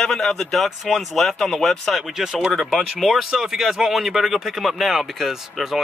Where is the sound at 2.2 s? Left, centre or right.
Centre.